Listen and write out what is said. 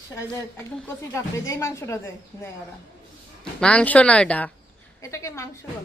এই যে একদম কচি ডাব, এই যে এই মাংসটা দেয় নেয় ওরা। মাংস না এটা। এটাকে মাংস বলে।